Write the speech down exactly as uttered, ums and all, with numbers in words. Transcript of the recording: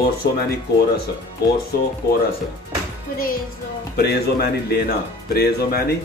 Corso many coarse, Corso coarse. Preso. Preso many लेना, प्रेजो many.